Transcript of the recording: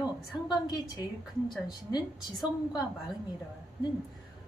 상반기 제일 큰 전시는 지성과 마음이라는